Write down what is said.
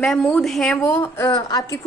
महमूद हैं वो आपकी।